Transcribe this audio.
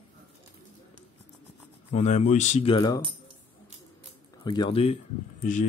On a un mot ici, gala. Regardez,